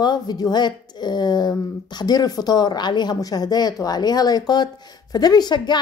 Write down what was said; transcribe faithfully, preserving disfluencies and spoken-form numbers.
فيديوهات تحضير الفطار عليها مشاهدات وعليها لايكات، فده بيشجعني.